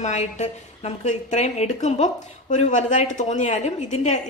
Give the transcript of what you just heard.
ആയിട്ട് നമുക്ക് ഇത്രയും എടുക്കുമ്പോൾ ഒരു വലുതായിട്ട് തോന്നിയാലും ഇതിന്റെ